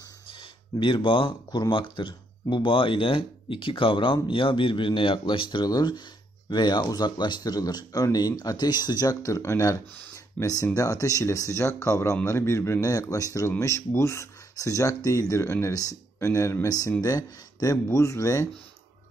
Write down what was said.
Bir bağ kurmaktır. Bu bağ ile iki kavram ya birbirine yaklaştırılır veya uzaklaştırılır. Örneğin ateş sıcaktır önermesinde ateş ile sıcak kavramları birbirine yaklaştırılmış, buz sıcak değildir önermesinde de buz ve